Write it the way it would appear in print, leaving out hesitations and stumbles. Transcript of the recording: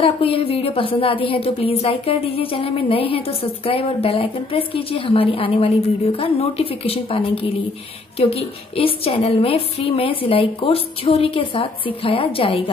अगर आपको यह वीडियो पसंद आती है तो प्लीज लाइक कर दीजिए, चैनल में नए हैं तो सब्सक्राइब और bell icon press कीजिए हमारी आने वाली वीडियो का नोटिफिकेशन पाने के लिए, क्योंकि इस चैनल में फ्री में सिलाई कोर्स थ्योरी के साथ सिखाया जाएगा।